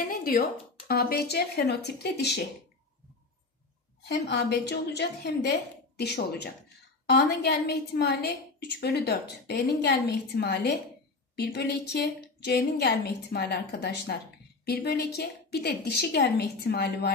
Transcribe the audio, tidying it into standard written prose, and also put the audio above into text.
Ne diyor? ABC fenotipli dişi. Hem ABC olacak hem de dişi olacak. A'nın gelme ihtimali 3 bölü 4. B'nin gelme ihtimali 1 bölü 2. C'nin gelme ihtimali arkadaşlar 1 bölü 2. Bir de dişi gelme ihtimali var.